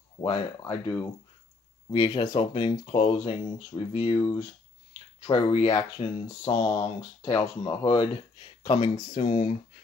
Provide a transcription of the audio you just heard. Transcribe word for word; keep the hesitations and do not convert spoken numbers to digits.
Where I do V H S openings, closings, reviews, trailer reactions, songs, Tales from the Hood, coming soon.